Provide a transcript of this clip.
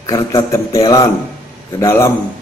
Kertas tempelan ke dalam.